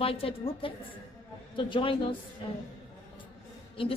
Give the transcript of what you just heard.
Invited Rupert to join us in this.